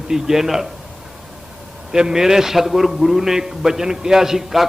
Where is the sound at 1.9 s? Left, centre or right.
Centre.